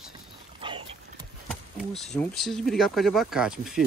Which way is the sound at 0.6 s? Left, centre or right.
Centre.